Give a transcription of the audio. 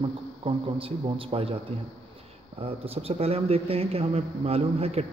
में कौन कौन सी बोन्स पाई जाती हैं। तो सबसे पहले हम देखते हैं कि हमें मालूम है कि।